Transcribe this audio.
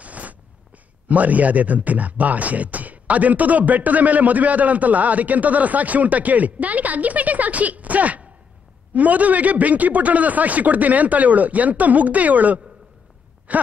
ಮರ್ಯಾದೆ ದಂತಿನ ಭಾಷೆ ಅಜ್ಜಿ. ಅದೆಂತದೋ ಬೆಟ್ಟದ ಮೇಲೆ ಮದುವೆ ಆದಳಂತಲ್ಲ, ಅದಕ್ಕೆಂತದರ ಸಾಕ್ಷಿ ಉಂಟ ಕೇಳಿ. దానికి అగ్గిపెట్టే సాక్షి. ಛೆ, ಮದುವೆಗೆ ಬೆಂಕಿ ಪಟ್ಟಣದ ಸಾಕ್ಷಿ ಕೊಡ್ತೀನಿ ಅಂತಾಳೆ ಇವಳು. ಎಂತ ಮುಗ್ದೆ ಇವಳು.